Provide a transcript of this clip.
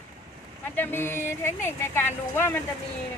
มันจะมีเทคนิคในการดูว่ามันจะมี